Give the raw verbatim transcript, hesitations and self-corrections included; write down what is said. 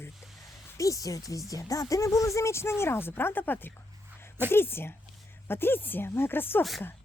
Писают везде, да? Ти не була замечена ни разу, правда, Патрик? Патрісія, Патрісія, моя красотка.